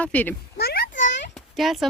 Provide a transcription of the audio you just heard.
Aferin. Bana da. Gel sana.